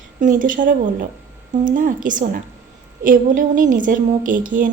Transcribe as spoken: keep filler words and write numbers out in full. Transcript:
মৃদুস্বরে বলল, না, কিছু না। এ বলে উনি নিজের মুখ এগিয়ে।